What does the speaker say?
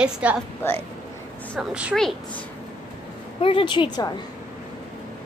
Stuff, but some treats. Where the treats are?